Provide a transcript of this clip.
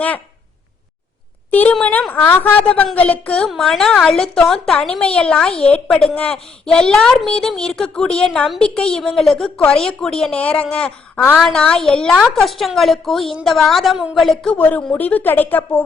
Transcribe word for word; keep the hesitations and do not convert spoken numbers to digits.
திருமணம் ஆகாதவங்களுக்கு மன அழுத்தம், தனிமையெல்லாம் ஏற்படுங்க. எல்லார் மீதும் இருக்கக்கூடிய நம்பிக்கை இவங்களுக்கு குறையக்கூடிய நேரங்க. ஆனா எல்லா கஷ்டங்களுக்கும் இந்த வாதம் உங்களுக்கு ஒரு முடிவு கிடைக்க போகுது.